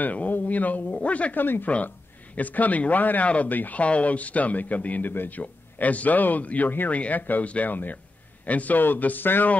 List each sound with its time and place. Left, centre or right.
0.0 s speech: left
5.4 s speech: left